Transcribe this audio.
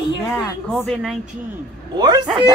Yeah, COVID-19. Orsi!